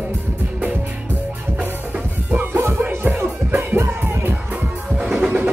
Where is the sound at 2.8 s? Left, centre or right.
Right.